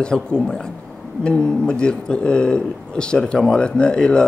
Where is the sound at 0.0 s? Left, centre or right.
Centre.